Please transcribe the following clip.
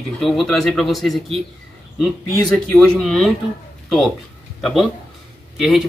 Então eu vou trazer para vocês aqui um piso aqui hoje muito top, tá bom? Que a gente